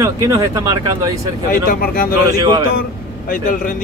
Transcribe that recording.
¿Qué nos está marcando ahí, Sergio? Ahí está marcando el agricultor, ahí está el rendimiento.